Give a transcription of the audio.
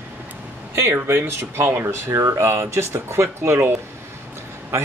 Hey everybody, Mr. Polymers here. Just a quick little, I